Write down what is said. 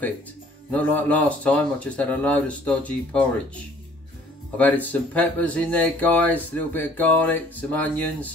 Not like last time, I just had a load of stodgy porridge. I've added some peppers in there, guys, a little bit of garlic, some onions.